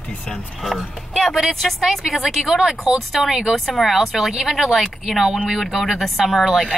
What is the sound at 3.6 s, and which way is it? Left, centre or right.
A woman's voice, centre.